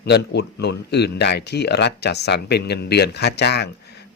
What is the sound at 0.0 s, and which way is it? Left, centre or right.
Speech, left.